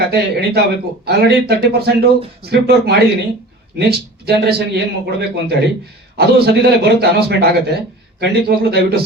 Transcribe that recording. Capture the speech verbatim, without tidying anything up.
ಕತೆ ಎಣಿತಾ ಬೇಕು. Already thirty percent script work ಮಾಡಿದ್ದೀನಿ. ನೆಕ್ಸ್ಟ್ ಜನರೇಷನ್ಗೆ ಏನು ಕೊಡಬೇಕು ಅಂತ ಹೇಳಿ ಅದು ಸದ್ಯದಲ್ಲೇ ಬರುತ್ತೆ, ಅನೌನ್ಸ್ಮೆಂಟ್ ಆಗುತ್ತೆ ಖಂಡಿತವಾಗ್ಲೂ. ದಯವಿಟ್ಟು.